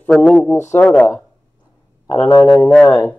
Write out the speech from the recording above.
For Minnesota out of 999.